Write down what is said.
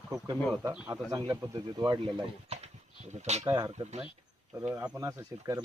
खूप कमी होता, आता चांगल्या पद्धतीत वाढलेला आहे. तर त्याला काय हरकत नाही. तर आपण असं शेतकऱ्या.